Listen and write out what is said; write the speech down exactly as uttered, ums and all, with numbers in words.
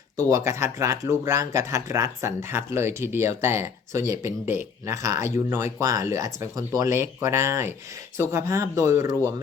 ตัวกระทัดรัดรูปร่างกระทัดรัดสันทัดเลยทีเดียวแต่ส่วนใหญ่เป็นเด็กนะคะ อายุน้อยกว่า หรืออาจจะเป็นคนตัวเล็กก็ได้ สุขภาพโดยรวม